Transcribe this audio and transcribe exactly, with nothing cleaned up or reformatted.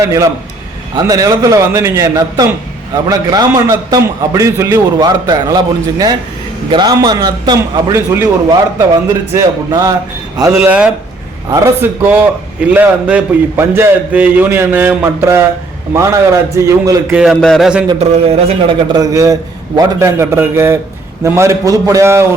நிலம். அந்த நிலத்தில் வந்து நீங்கள் நத்தம் அப்படின்னா கிராம நத்தம் அப்படின்னு சொல்லி ஒரு வார்த்தை, நல்லா புரிஞ்சுங்க. கிராம நத்தம் அப்படின்னு சொல்லி ஒரு வார்த்தை வந்துருச்சு அப்படின்னா அதில் அரசுக்கோ இல்லை வந்து இப்போ பஞ்சாயத்து, யூனியனு, மற்ற மாநகராட்சி இவங்களுக்கு அந்த ரேஷன் கட்டுறது, ரேஷன் கடை கட்டுறதுக்கு, வாட்டர் டேங்க் கட்டுறதுக்கு, இந்த மாதிரி பொதுப்படையாக.